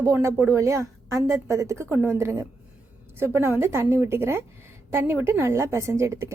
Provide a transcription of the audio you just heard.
போண்டா போடுவோம் இல்லையா, அந்த பதத்துக்கு கொண்டு வந்துடுங்க. ஸோ இப்போ நான் வந்து தண்ணி விட்டுக்கிறேன். தண்ணி விட்டு நல்லா பிசைஞ்சு எடுத்துக்கலாம்.